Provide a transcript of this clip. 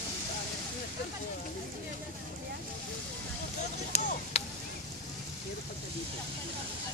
Pero pagka dito.